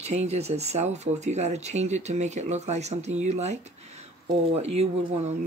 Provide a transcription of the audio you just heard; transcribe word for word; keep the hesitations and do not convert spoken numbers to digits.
Changes itself, or if you gotta change it to make it look like something you like or what you would want on.